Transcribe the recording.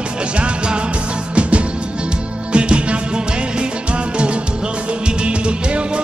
É Jaguar. Termina com R, amor, não duvide do que eu vou.